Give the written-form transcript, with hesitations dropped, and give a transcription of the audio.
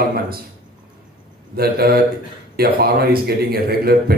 Installments that a farmer is getting a regular.